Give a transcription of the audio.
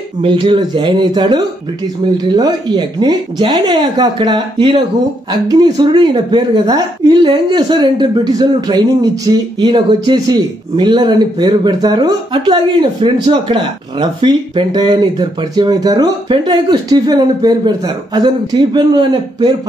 మిలిటరీలో జాయిన్ అవుతాడు. బ్రిటిష్ మిలిటరీలో ఈ అగ్ని జాయిన్ అయ్యాక అక్కడ ఈయనకు అగ్నిసురుడు ఈయన పేరు కదా. వీళ్ళు ఏం చేస్తారంటే బ్రిటిష్ వాళ్ళు ట్రైనింగ్ ఇచ్చి ఈయనకు వచ్చేసి మిల్లర్ అని పేరు పెడతారు. అట్లాగే ఈయన ఫ్రెండ్స్ అక్కడ రఫీ, పెంటయ్య అని ఇద్దరు పరిచయం అవుతారు. పెంటయ్యకు స్టీఫెన్ అని పేరు పెడతారు. అతనికి స్టీఫెన్ అనే పేరు.